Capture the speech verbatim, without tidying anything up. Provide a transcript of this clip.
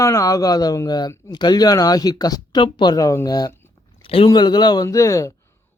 ஆகாதவங்க, கல்யாணம் ஆகி கஷ்டப்படுறவங்க, இவங்களுக்கெல்லாம் வந்து.